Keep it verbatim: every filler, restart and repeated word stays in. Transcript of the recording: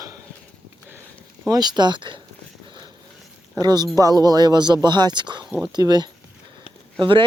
Ось так. Розбалувала я вас забагацько. От і ви. В.